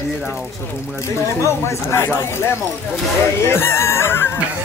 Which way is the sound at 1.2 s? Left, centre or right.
Left.